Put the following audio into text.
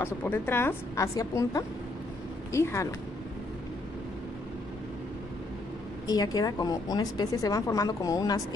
Paso por detrás hacia punta y jalo. Y ya queda como una especie, se van formando como unas